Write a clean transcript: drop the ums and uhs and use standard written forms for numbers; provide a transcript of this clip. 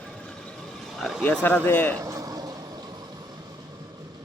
আর এছাড়া যে।